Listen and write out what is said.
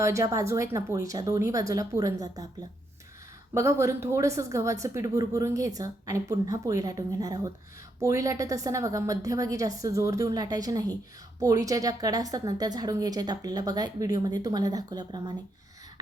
ज्या बाजू आहेत ना पोळीच्या, दोन्ही बाजूला पुरण जातं आपलं. बघा वरून थोडंसंच गव्हाचं पीठ भुरभुरून घ्यायचं आणि पुन्हा पोळी लाटून घेणार आहोत. पोळी लाटत असताना बघा मध्यभागी जास्त जोर देऊन लाटायचे नाही. पोळीच्या ज्या कडा असतात ना त्या झाडून घ्यायच्या आहेत आपल्याला. बघा व्हिडिओमध्ये तुम्हाला दाखवल्याप्रमाणे.